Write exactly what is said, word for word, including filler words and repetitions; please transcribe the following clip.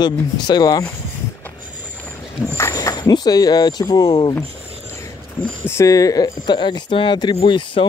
Sei lá. Não sei, é tipo... Você, a questão é a atribuição.